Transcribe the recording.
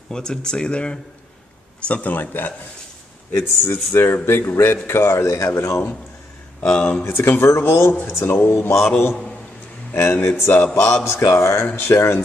What's it say there? Something like that. It's their big red car they have at home. It's a convertible. It's an old model. And it's Bob's car, Sharon's.